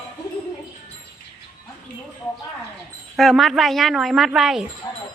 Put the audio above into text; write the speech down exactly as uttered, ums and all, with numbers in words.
เออ มัดไว้ย่าหน่อย มัดไว้